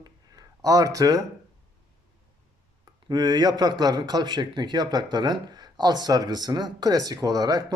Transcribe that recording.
Artı yaprakların, kalp şeklindeki yaprakların alt sargısını klasik olarak.